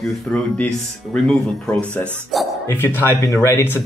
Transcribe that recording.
You through this removal process. If you type in Reddit.